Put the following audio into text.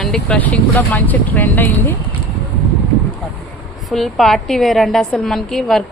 అండి. క్రషింగ్ కూడా మంచి ట్రెండ్ అయింది. Full party wear అండి. అసలు మనకి వర్క్.